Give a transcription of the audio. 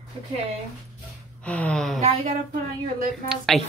Okay. Now you got to put on your lip mask. I